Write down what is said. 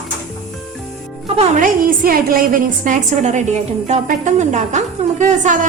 അപ്പോൾ നമ്മുടെ ഈസി ആയിട്ടുള്ള ഈവനിങ് സ്നാക്സ് ഇവിടെ റെഡി ആയിട്ടുണ്ട് കേട്ടോ. പെട്ടെന്ന് ഉണ്ടാക്കാം. നമുക്ക് സാധാരണ.